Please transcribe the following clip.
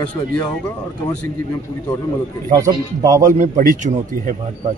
फैसला लिया होगा और कंवर सिंह की भी हम पूरी तौर पर मदद करेंगे। राव साहब, बावल में बड़ी चुनौती है भाजपा।